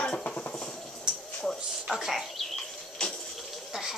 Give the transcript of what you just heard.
Of course. Okay. The heck?